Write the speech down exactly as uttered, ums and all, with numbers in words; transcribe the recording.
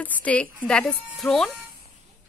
Stick that is thrown.